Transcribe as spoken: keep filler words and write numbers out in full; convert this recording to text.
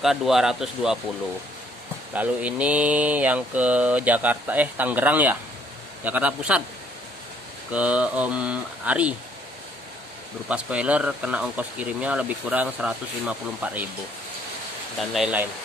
dua ratus dua puluh. Lalu ini yang ke Jakarta, eh Tangerang ya, Jakarta Pusat, ke Om Ari, berupa spoiler, kena ongkos kirimnya lebih kurang seratus lima puluh empat ribu dan lain-lain.